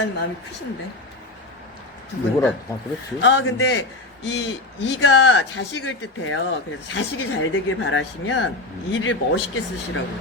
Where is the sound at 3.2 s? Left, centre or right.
Left.